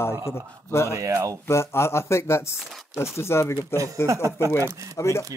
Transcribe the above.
Bloody hell. But I think that's deserving of the win. I mean,